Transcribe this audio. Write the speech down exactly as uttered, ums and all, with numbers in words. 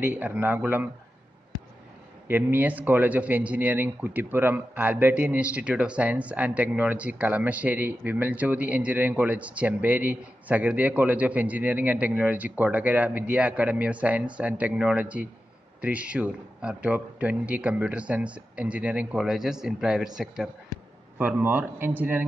Ernakulam, M E S College of Engineering Kuttippuram, Albertine Institute of Science and Technology Kalamassery, Vimal Jyothi Engineering College Chemperi, Sahrdaya College of Engineering and Technology Kodakara, Vidya Academy of Science and Technology Thrissur are top twenty computer science engineering colleges in private sector. For more engineering.